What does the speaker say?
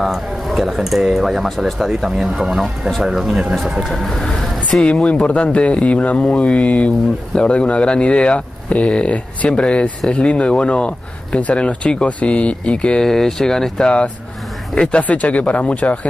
Que la gente vaya más al estadio y también, como no, pensar en los niños en esta fecha. Sí, muy importante y la verdad que una gran idea. Siempre es lindo y bueno pensar en los chicos y que llegan esta fecha que para mucha gente.